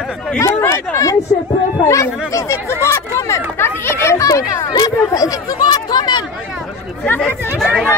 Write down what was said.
Racial Profiling. Lassen Sie sie zu Wort kommen! Lassen Sie sie zu Wort kommen!